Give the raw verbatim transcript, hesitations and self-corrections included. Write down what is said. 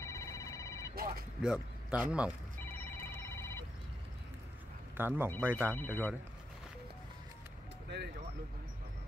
Được, tán mỏng. Tán mỏng bay tán, được rồi đấy. Đây đây cho bạn luôn.